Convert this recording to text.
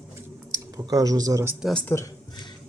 Покажу зараз тестер.